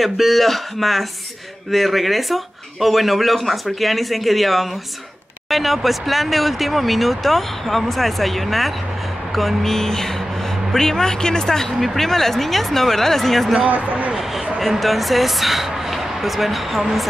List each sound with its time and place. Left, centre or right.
0.0 s speech: centre
9.6 s speech: centre
11.8 s speech: centre
13.7 s a man's voice: right
14.6 s speech: centre